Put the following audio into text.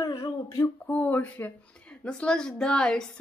Хожу, пью кофе, наслаждаюсь.